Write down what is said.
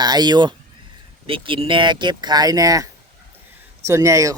ายอยู่ ได้กินแน่ เก็บขายแน่ ส่วนใหญ่ก็